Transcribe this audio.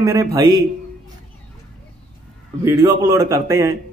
मेरे भाई video upload करते हैं।